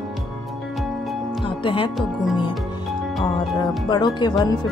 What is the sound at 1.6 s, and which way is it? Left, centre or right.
Speech, left.